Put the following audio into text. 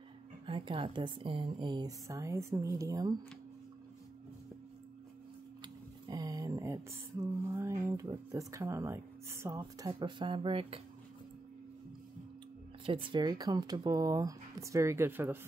I got this in a size medium, and it's lined with this kind of like soft type of fabric. Fits very comfortable. It's very good for the